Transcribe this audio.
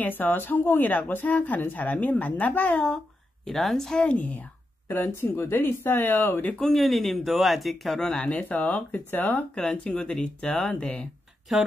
에서 성공이라고 생각하는 사람이 맞나 봐요. 이런 사연이에요. 그런 친구들 있어요. 우리 꽁윤이 님도 아직 결혼 안 해서, 그쵸? 그런 친구들 있죠. 네.